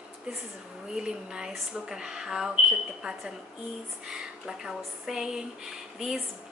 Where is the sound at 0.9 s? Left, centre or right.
Centre.